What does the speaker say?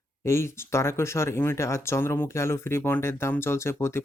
এই তারকেশ্বর ইউনিটে আজ চন্দ্রমুখী আলু ফ্রি বন্ডের দাম চলছে প্রতি।